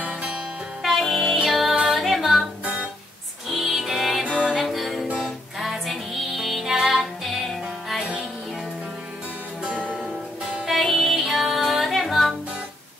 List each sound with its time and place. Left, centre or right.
0.0 s music: right
0.8 s music: centre
3.4 s music: centre
9.6 s music: right
10.8 s music: centre